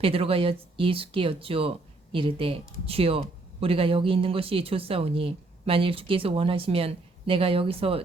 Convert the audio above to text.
베드로가 예수께 여쭈어 이르되 주여, 우리가 여기 있는 것이 좋사오니 만일 주께서 원하시면 내가 여기서